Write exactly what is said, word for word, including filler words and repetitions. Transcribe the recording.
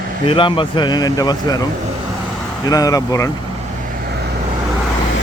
இதெல்லாம் பஸ், எந்த பஸ் வரும். இதெல்லாம் ஏற போகிறேன்.